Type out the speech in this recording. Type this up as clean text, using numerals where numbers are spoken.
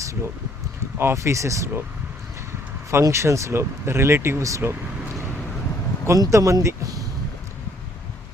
ఆఫీసెస్లో, ఫంక్షన్స్లో, రిలేటివ్స్లో కొంతమంది.